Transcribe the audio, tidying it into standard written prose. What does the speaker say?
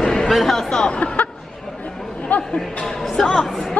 But how soft? Soft.